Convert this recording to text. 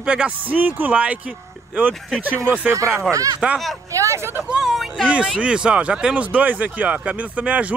Pegar 5 likes, eu intimo você pra Hornet, tá? Eu ajudo com um, então, hein? Isso, ó. Já temos 2 aqui, ó. A Camila também ajuda.